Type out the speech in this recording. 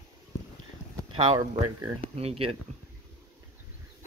Power breaker. Let me get.